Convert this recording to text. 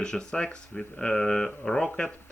Більше секс від Rocket.